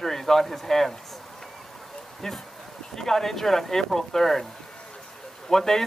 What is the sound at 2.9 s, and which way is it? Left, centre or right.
Speech, centre.